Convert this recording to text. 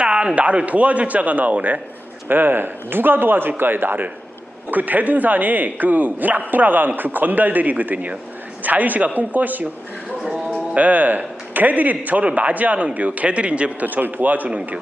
짠! 나를 도와줄 자가 나오네. 예, 누가 도와줄까요, 나를? 그 대둔산이 그 우락부락한 그 건달들이거든요. 자유시가 꿈꽃이요. 예, 걔들이 저를 맞이하는겨. 걔들이 이제부터 저를 도와주는겨.